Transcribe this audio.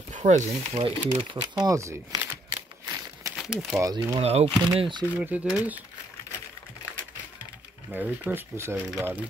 Present right here for Fozzie. Here, Fozzie, you want to open it and see what it is? Merry Christmas, everybody.